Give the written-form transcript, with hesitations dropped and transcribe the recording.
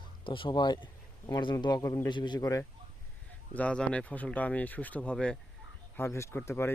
তো সবাই আমার জন্য দোয়া করবেন বেশি বেশি করে, যা জানে ফসলটা আমি সুষ্ঠুভাবে হারভেস্ট করতে পারি।